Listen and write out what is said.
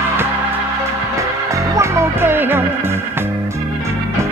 One more thing I want.